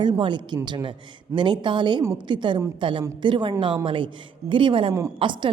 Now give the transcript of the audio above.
அருள்பாலிக்கின்றன. நினைத்தாலே முக்தி தரும் தலம் திருவண்ணாமலை. கிரிவலமும் அஷ்ட.